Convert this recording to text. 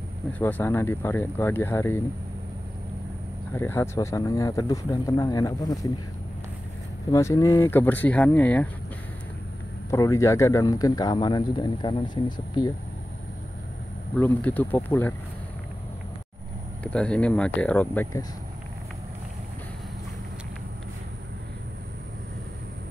Ini suasana di pagi hari ini. Hari Ahad suasananya teduh dan tenang, enak banget sini. Cuma sini kebersihannya ya perlu dijaga dan mungkin keamanan juga ini karena di sini sepi ya. Belum begitu populer. Kita sini pakai road bike guys.